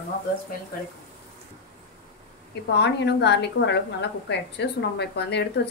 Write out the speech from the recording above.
அப்போ தான் ஸ்மெல் கிடைக்கும். இப்போ ஆனியனும் கார்லிக்கும் ஓரளவுக்கு நல்லா குக் ஆயிடுச்சு. ஸோ நம்ம இப்போ வந்து எடுத்து.